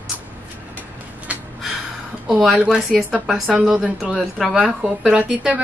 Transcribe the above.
O algo así está pasando dentro del trabajo, pero a ti te veo.